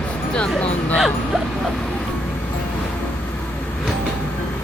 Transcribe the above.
진짜 안 나온다.